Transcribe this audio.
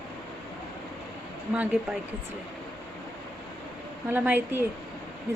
मागे पाय खेचले. मला माहिती आहे. मी.